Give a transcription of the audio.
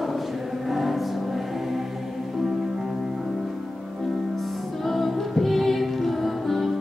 So the people of